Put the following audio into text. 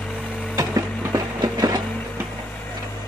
(no speech)